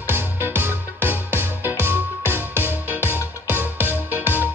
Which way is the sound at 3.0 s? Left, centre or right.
Left.